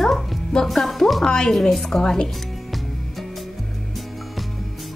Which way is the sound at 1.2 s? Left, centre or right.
Centre.